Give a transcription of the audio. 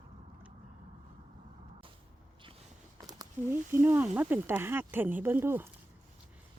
อุ้ยพี่น้องมาเป็นตาฮักแท่นี่เบิ่งดู